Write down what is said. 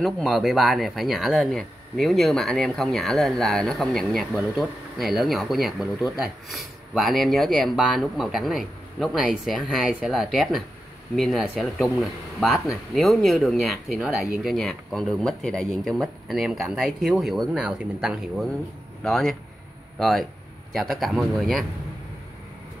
Nút MP3 này phải nhả lên nha. Nếu như mà anh em không nhả lên là nó không nhận nhạc Bluetooth. Này, lớn nhỏ của nhạc Bluetooth đây. Và anh em nhớ cho em ba nút màu trắng này. Nút này sẽ hai sẽ là treble nè, min là sẽ là trung nè, bass nè. Nếu như đường nhạc thì nó đại diện cho nhạc, còn đường mic thì đại diện cho mic. Anh em cảm thấy thiếu hiệu ứng nào thì mình tăng hiệu ứng đó nha. Rồi, chào tất cả mọi người nha.